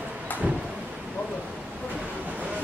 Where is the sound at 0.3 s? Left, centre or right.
Left.